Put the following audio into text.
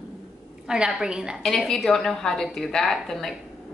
Are not bringing that to you. And if you don't know how to do that, then like